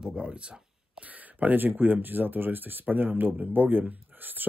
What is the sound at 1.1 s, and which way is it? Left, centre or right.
Speech, right.